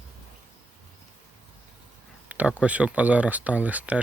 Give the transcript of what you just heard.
Так ось позаростали стежки.